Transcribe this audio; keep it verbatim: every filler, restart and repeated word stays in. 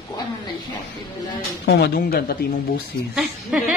Kuan na siya. Oh, madunggan pati imong boses.